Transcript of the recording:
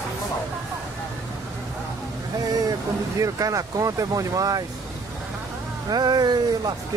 Ei, quando o dinheiro cai na conta é bom demais. Ei, lasquei.